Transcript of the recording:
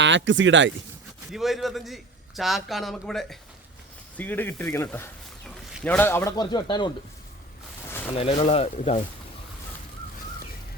ചാക്ക് സീഡായി. 20-25 ചാക്കാണ് നമുക്കിവിടെ സീഡ് കിട്ടിയിരിക്കുന്നത് കേട്ടോ. ഞാൻ അവിടെ കുറച്ച് വെട്ടാനുണ്ട്. ആ നിലവിലുള്ള ഇതാണ്.